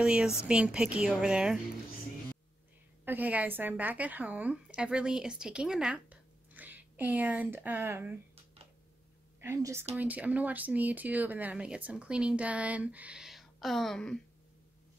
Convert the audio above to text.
Is being picky over there. Okay guys, so I'm back at home. Everly is taking a nap, and I'm gonna watch some YouTube, and then I'm gonna get some cleaning done.